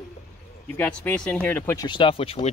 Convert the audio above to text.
You've got space in here to put your stuff, which